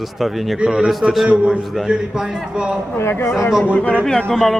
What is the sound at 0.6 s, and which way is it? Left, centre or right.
Speech, centre.